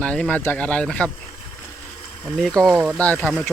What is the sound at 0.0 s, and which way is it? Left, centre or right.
Speech, centre.